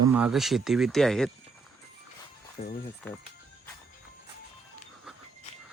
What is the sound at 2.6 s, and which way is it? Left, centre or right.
Speech, centre.